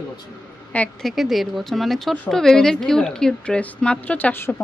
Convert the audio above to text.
1 থেকে 1.5 বছর, মানে ছোট্ট বেবিদের cute cute dress, মাত্র 450।